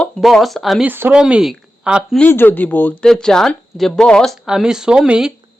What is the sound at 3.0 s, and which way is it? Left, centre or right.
Speech, centre.